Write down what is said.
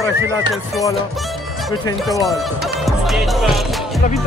Trascinato al suolo 200 volte. Ha vinto.